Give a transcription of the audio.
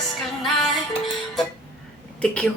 Такі.